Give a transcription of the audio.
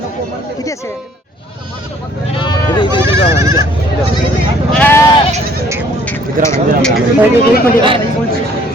किती असे? इधर. एक मिनिट.